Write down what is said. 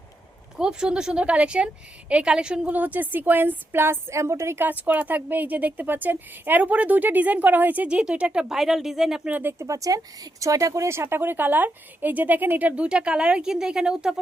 খুব সুন্দর সুন্দর কালেকশন। এই কালেকশনগুলো হচ্ছে sequence plus embroidery কাজ করা থাকবে। এই যে দেখতে পাচ্ছেন, এর উপরে দুইটা ডিজাইন করা হয়েছে, যেহেতু এটা একটা ভাইরাল ডিজাইন আপনারা দেখতে পাচ্ছেন। 6টা করে 7টা করে কালার। এই যে দেখেন, এটার দুইটা কালারই কিন্তু এখানে উত্থাপন।